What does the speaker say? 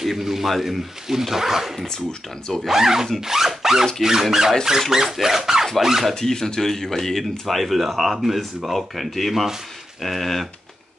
Eben nun mal im unterpackten Zustand. So, wir haben hier diesen durchgehenden Reißverschluss, der qualitativ natürlich über jeden Zweifel erhaben ist, überhaupt kein Thema.